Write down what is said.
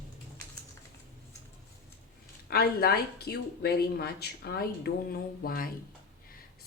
I like you very much. I don't know why.